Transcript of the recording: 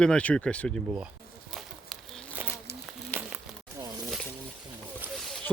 Чуйка сьогодні була.